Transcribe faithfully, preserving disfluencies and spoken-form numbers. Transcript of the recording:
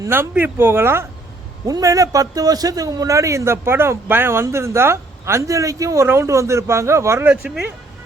நம்பி போகலாம். உண்மையில் பத்து வருஷத்துக்கு முன்னாடி இந்த படம் பயம் வந்திருந்தா அஞ்சலிக்கும் ஒரு ரவுண்டு வந்திருப்பாங்க. வரலட்சுமி.